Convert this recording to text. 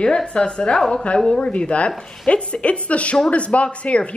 It. So I said, oh, okay, we'll review that. It's the shortest box here. If